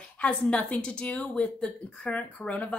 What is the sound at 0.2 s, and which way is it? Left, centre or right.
A woman's voice, left.